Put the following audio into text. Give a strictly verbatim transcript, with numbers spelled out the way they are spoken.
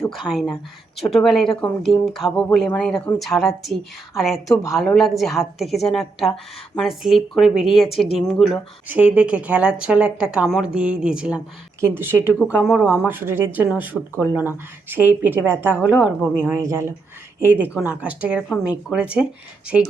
খাই না। ছোটোবেলায় এরকম ডিম খাবো বলে মানে এরকম ছাড়াচ্ছি, আর এত ভালো লাগছে, হাত থেকে যেন একটা মানে স্লিপ করে বেরিয়ে যাচ্ছে ডিমগুলো। সেই দেখে খেলার ছলে একটা কামড় দিয়েই দিয়েছিলাম, কিন্তু সেটুকু কামড়ও আমার শরীরের জন্য স্যুট করলো না। সেই পেটে ব্যথা হলো আর বমি হয়ে গেল। এই দেখুন আকাশটা এরকম মেঘ করেছে সেই।